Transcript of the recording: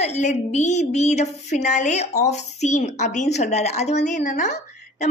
Let B be the finale of seam அப்படின்னு சொல்கிறாரு. அது வந்து என்னென்னா, நம்ம